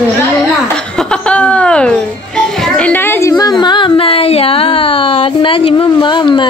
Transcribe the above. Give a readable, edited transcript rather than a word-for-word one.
Nói gì mà mama ya, nói gì mà mama.